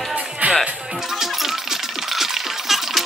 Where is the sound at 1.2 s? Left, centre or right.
Centre.